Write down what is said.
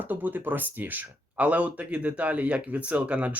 Бути простіше. Але от такі деталі, як відсилка на